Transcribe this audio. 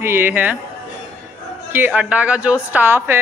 ये है कि अड्डा का जो स्टाफ है।